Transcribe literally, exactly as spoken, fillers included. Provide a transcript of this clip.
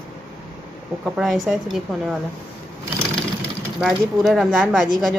वो कपड़ा ऐसा ही स्लिप होने वाला। बाजी पूरा रमज़ान बाजी का जो।